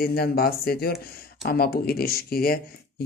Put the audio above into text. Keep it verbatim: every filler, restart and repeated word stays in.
Bahsediyor ama bu ilişkiye.